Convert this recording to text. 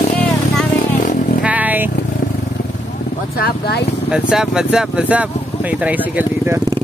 Hi! What's up, guys? What's up, what's up, what's up? May tricycle dito.